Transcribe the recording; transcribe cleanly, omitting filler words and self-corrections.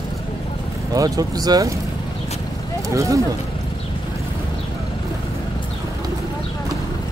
Aa, çok güzel. Gördün mü?